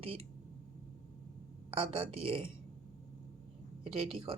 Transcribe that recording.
আদা দিয়ে রেডি করা।